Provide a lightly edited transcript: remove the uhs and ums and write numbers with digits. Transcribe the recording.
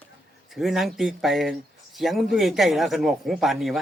ถือหนังติ๊กไปเสียงมันอยู่ใกล้ๆแล้วขนวกหูปานนี้วะ